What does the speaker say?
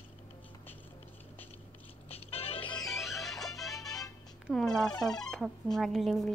And also.